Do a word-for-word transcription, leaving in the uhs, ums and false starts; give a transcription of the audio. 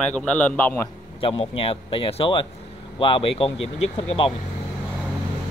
Nay cũng đã lên bông rồi, trồng một nhà tại nhà số rồi, qua bị con gì nó dứt hết cái bông.